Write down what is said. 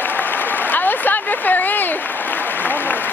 Alessandra Ferri.